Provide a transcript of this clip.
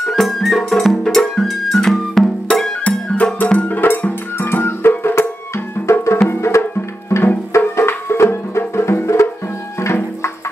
(no speech)